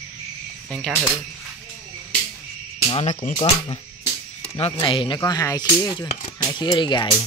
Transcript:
Đang tháo thử. Nó cũng có, nó cái này thì nó có hai khía chứ, hai khía để gài.